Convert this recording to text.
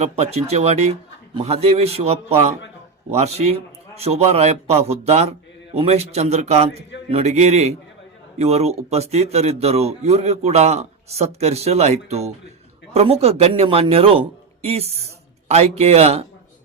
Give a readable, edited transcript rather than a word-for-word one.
ಚಿಂಚವಾಡಿ, ಮಹಾದೇವಿ ಶಿವಪ್ಪ ವಾರ್ಷಿ, ಶೋಭಾ ರಾಯಪ್ಪ ಹುದ್ದಾರ್, ಉಮೇಶ್ ಚಂದ್ರಕಾಂತ್ ನಡಿಗೇರಿ ಇವರು ಉಪಸ್ಥಿತರಿದ್ದರು. ಇವರಿಗೂ ಕೂಡ ಸತ್ಕರಿಸಲಾಯಿತು. ಪ್ರಮುಖ ಗಣ್ಯಮಾನ್ಯರು ಈ ಆಯ್ಕೆಯ.